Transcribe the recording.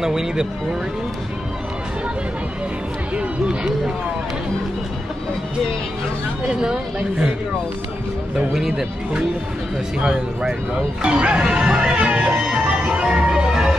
The Winnie the Pooh. No, like The Winnie the Pooh. Let's see how this ride goes.